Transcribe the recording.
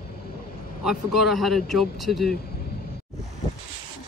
I forgot I had a job to do.